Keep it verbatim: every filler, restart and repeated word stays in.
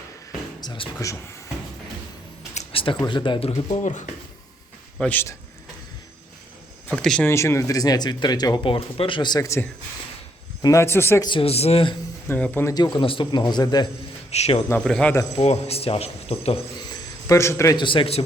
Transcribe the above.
Зараз покажу. Ось так виглядає другий поверх. Бачите. Фактично нічого не відрізняється від третього поверху першої секції. На цю секцію з е, понеділка наступного зайде ще одна бригада по стяжках. Тобто першу, третю секцію.